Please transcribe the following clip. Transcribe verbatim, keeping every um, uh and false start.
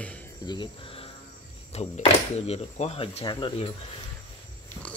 Những cái thùng đựng cưa gì nó quá hoành tráng luôn đi.